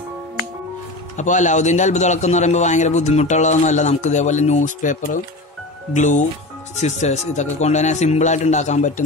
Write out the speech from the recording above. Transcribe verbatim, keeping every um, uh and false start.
അപ്പോൾ അലാവുദ്ദീന്റെ അത്ഭുത വിളക്കെന്ന് പറയുമ്പോൾ ഭയങ്കര ബുദ്ധിമുട്ടുള്ളതൊന്നുമല്ല. നമുക്ക് ഇതേപോലെ ന്യൂസ് പേപ്പറും ഗ്ലൂ, സിസ്റ്റേഴ്സ് ഇതൊക്കെ കൊണ്ട് തന്നെ സിമ്പിളായിട്ട് ഉണ്ടാക്കാൻ പറ്റും.